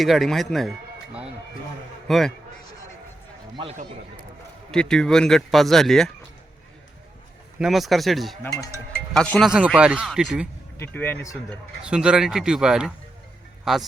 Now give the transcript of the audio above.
गाडी माहीत नाही होय. टीटीव्ही पण गटपास झाली आहे. नमस्कार शेठजी. नमस्ते. आज कुणा संग पाहिली टीटीव्ही? टिटवे आणि सुंदर. सुंदर आणि टीटीव्ही पाहिली आज.